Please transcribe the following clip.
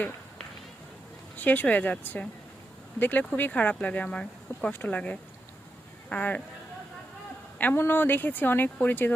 শেষ হয়ে যাচ্ছে। দেখলে খুবই খারাপ লাগে আমার, খুব কষ্ট লাগে। আর এমনও দেখেছি অনেক পরিচিত।